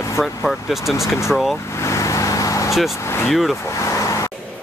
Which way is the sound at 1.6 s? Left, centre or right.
Left.